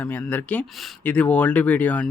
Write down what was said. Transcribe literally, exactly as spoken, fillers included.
మీ అందరికీ. ఇది old video అండి.